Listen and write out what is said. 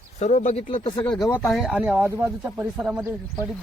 सर्व बघितलं तर सगळं गवत आहे आणि आजूबाजूच्या परिसरामध्ये पडीत.